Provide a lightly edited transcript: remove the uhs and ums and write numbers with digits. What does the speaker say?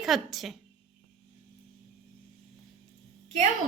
খাচ্ছে। কেমন?